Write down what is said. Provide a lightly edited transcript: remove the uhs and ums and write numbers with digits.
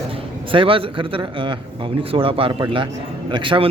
साहेब, आज खरं तर भावनिक सोहळा पार पडला. रक्षाबंधन.